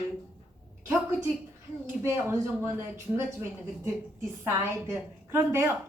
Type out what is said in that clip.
혀끝이 한 입에 어느 정도나 중간쯤에 있는 그 decide. 그런데요.